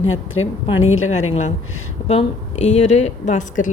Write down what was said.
അത്രയും പണിയുള്ള കാര്യങ്ങളാണ്. അപ്പം ഈ ഒരു ബാസ്ക്കറ്റിൽ.